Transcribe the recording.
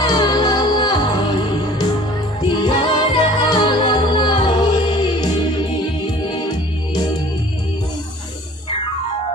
Allah lain, tiada Allah lain.